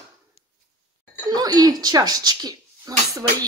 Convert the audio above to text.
Ну и чашечки на свои.